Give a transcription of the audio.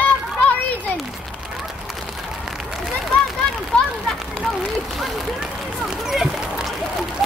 For no reason. It's like well done and falling back for no reason.